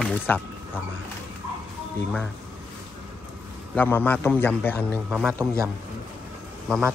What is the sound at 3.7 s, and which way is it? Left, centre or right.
A man's voice, centre.